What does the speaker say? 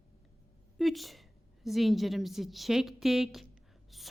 3 zincirimizi çektik.